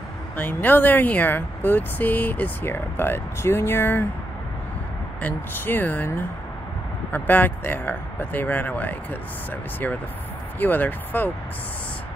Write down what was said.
I know they're here. Bootsie is here, but Junior and June are back there, but they ran away because I was here with a few other folks.